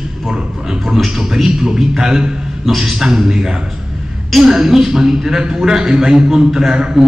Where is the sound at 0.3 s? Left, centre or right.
Centre.